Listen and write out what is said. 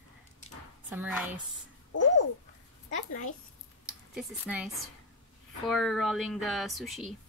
Some rice. Ooh, that's nice. This is nice for rolling the sushi.